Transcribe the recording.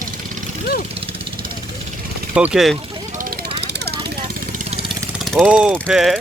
오케이. 오, 배.